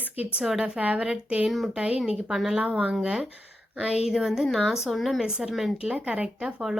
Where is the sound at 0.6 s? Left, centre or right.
Right.